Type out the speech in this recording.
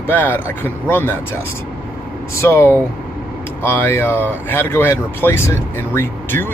Bad, I couldn't run that test. So I had to go ahead and replace it and redo